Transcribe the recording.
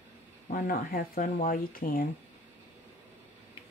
Why not have fun while you can?